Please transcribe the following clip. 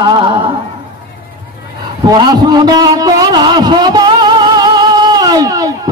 পড়াশোনা করা সবাই।